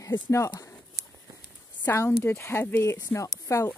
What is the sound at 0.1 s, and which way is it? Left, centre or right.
Speech, left.